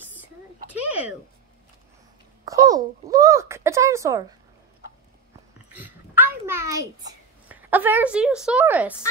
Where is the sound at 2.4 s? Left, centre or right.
Centre.